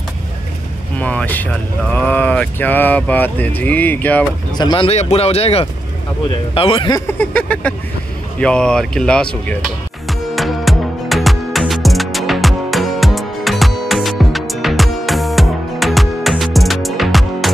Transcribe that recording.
माशाल्लाह, क्या बात है जी, क्या। सलमान भाई अब पूरा हो जाएगा? अब हो जाएगा अब। यार क्लास हो गया तो।